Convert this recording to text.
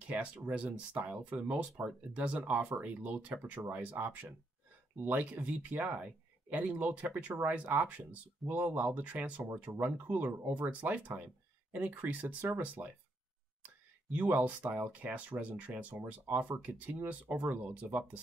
Cast resin style, for the most part, doesn't offer a low temperature rise option. Like VPI, adding low temperature rise options will allow the transformer to run cooler over its lifetime and increase its service life. UL style cast resin transformers offer continuous overloads of up to